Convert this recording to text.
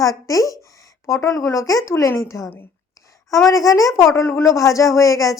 থাকতেই পটলগুলোকে তুলে নিতে হবে। আমার এখানে পটলগুলো ভাজা হয়ে গেছে।